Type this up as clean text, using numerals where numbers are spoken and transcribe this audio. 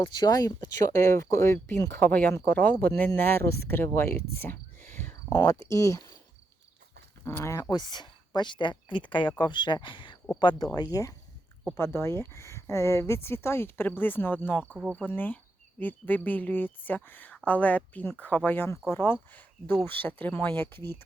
Chime, Pink Hawaiian Coral, вони не розкриваються. От, і ось, бачите, квітка, яка вже опадає. Відцвітають приблизно однаково вони, вибілюються, але Pink Hawaiian Coral довше тримає квітку.